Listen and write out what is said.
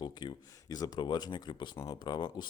Полків і запровадження кріпосного права у.